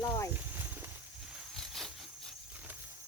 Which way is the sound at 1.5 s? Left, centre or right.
Centre.